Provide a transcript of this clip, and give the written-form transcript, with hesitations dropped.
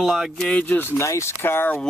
Analog gauges, nice car.